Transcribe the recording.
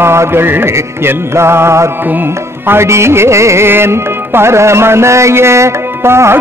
எல்லார்க்கும் அடியேன் பரமனையே.